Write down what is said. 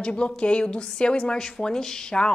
De bloqueio do seu smartphone Xiaomi.